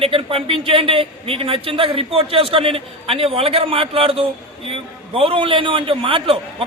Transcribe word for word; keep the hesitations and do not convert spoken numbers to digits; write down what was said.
ఇక్కడ పంపించేయండి, మీకు నచ్చిన దగ్గర రిపోర్ట్ చేసుకోండి అని వల్గర్ మాట్లాడుతూ, ఈ గౌరవం లేని అంటే మాటలు.